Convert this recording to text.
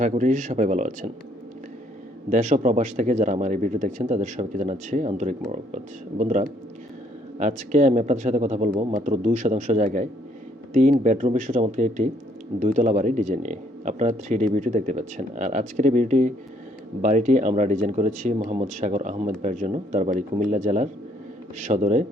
আশা করি সবাই ভালো আছেন। দেশ ও প্রবাস থেকে যারা আমার এই ভিডিও দেখছেন তাদের সবাইকে জানাচ্ছি আন্তরিক মোবারকবাদ। বন্ধুরা, আজকে আমি আপনাদের সাথে কথা বলবো মাত্র 2 শতাংশ জায়গায় 3 বেডরুম বিশিষ্ট চমৎকার একটি দুইতলা বাড়ি ডিজাইন নিয়ে। আপনারা 3D video দেখতে পাচ্ছেন। আর আজকের এই ভিডিওটি বাড়িটি আমরা ডিজাইন করেছি মোহাম্মদ সাগর আহমেদ ভাইয়ের জন্য। তার বাড়ি কুমিল্লা জেলার সদরে।